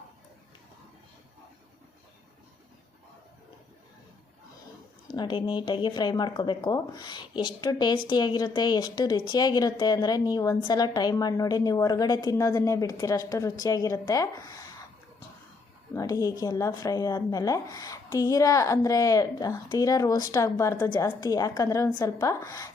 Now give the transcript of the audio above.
ನೋಡಿ, ನೀಟಾಗಿ ಫ್ರೈ ಮಾಡ್ಕೋಬೇಕು. ಎಷ್ಟು ಟೇಸ್ಟಿಯಾಗಿರುತ್ತೆ, ಎಷ್ಟು ರುಚಿಯಾಗಿರುತ್ತೆ ಅಂದರೆ ನೀವು ಒಂದು ಸಲ ಟ್ರೈ ಮಾಡಿ ನೋಡಿ, ನೀವು ಹೊರಗಡೆ ತಿನ್ನೋದನ್ನೇ ಬಿಡ್ತೀರ, ಅಷ್ಟು ರುಚಿಯಾಗಿರುತ್ತೆ. ನೋಡಿ, ಹೀಗೆಲ್ಲ ಫ್ರೈ ಆದಮೇಲೆ ತೀರಾ ಅಂದರೆ ತೀರಾ ರೋಸ್ಟ್ ಆಗಬಾರ್ದು ಜಾಸ್ತಿ, ಯಾಕಂದರೆ ಒಂದು ಸ್ವಲ್ಪ.